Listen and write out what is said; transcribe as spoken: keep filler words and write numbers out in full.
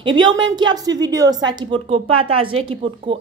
Ebyen ou menm ki ap swiv videyo sa ki potko pataje, ki potko.